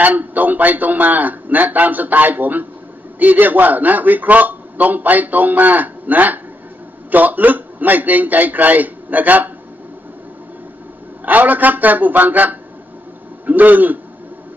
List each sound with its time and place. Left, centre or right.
0.0 s a man's voice: right
11.2 s a man's voice: right